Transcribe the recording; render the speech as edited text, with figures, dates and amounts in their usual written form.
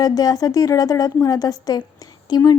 दे, असं ती रडत रडत म्हणत असते. ती म्हणते.